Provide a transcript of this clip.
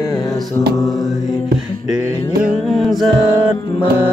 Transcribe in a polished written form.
Rồi để những giấc mơ.